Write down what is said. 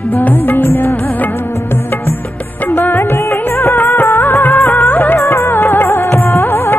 মানে না, মানে না।